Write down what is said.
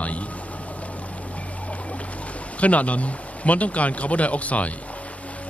น ขณะนั้นมันต้องการคาร์บอนไดออกไซด์